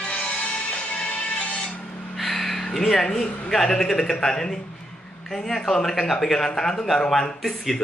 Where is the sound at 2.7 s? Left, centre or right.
Centre.